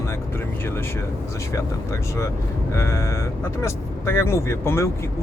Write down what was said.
Którymi dzielę się ze światem. Także natomiast, tak jak mówię, pomyłki.